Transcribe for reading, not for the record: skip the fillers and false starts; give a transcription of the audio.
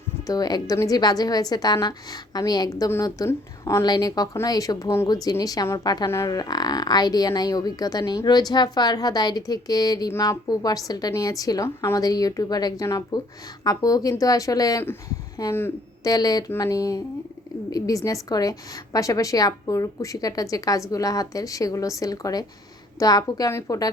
তো একদমই যে বাজে হয়েছে তা না, আমি একদম নতুন, অনলাইনে কখনো এইসব ভঙ্গুর জিনিস আমার পাঠানোর আইডিয়া নাই, অভিজ্ঞতা নেই। রোজা ফারহাদ আইডি থেকে রিমা আপু পার্সেলটা নিয়েছিল, আমাদের ইউটিউবার একজন আপু। আপুও কিন্তু আসলে তেলের মানে বিজনেস করে, পাশাপাশি আপুর কুশিকাটার যে কাজগুলো হাতের সেগুলো সেল করে। তো আপুকে আমি প্রোডাক্ট।